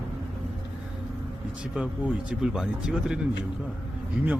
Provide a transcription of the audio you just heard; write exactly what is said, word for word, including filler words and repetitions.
이 집하고 이 집을 많이 찍어드리는 이유가 유명.